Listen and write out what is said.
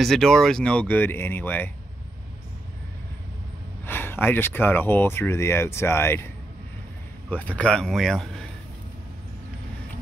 The door was no good anyway. I just cut a hole through the outside with the cutting wheel.